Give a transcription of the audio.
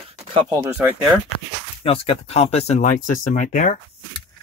Cup holders right there. You also got the compass and light system right there.